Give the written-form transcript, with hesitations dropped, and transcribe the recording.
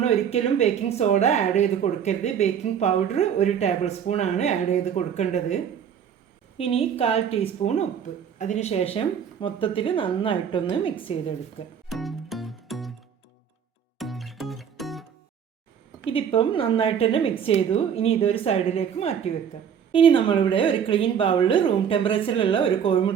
ഒരിക്കലും baking soda add ചെയ്ത് കൊടുക്കരുത്. ബേക്കിംഗ് പൗഡർ 1 table സ്പൂണാണ് ആഡ് ചെയ്ത് കൊടുക്കേണ്ടത്. ഇനി 1/4 ടീസ്പൂൺ ഉപ്പ്. അതിനുശേഷം മൊത്തത്തിൽ നന്നായിട്ടൊന്ന് മിക്സ് ചെയ്തെടുക്കുക. ഇതിപ്പം നന്നായിട്ട് തന്നെ മിക്സ് ചെയ്തു. ഇനി ഇതൊരു സൈഡിലേക്ക് മാറ്റി വെക്കാം. ഇനി നമ്മളിവിടെ ഒരു ക്ലീൻ ബൗളിൽ റൂം ടെമ്പറേച്ചറിലുള്ള ഒരു കോഴിമുട്ട